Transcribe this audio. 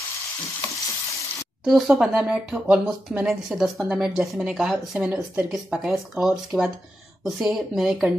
तो दोस्तों 15 minute almost मैंने जैसे 10-15 मिनट जैसे मैंने कहा उसे मैंने उस तरीके से पकाया और उसके बाद उसे मैंने।